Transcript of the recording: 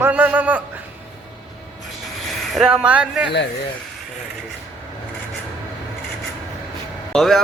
માર માર માર માર. અરે આ માર ને. હવે.